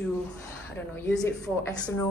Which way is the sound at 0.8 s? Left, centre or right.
Centre.